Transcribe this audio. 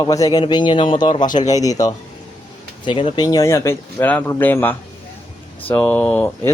Magpa second opinion ng motor, pasyal kayo dito. Second opinion yan, wala nang problema. So, yun.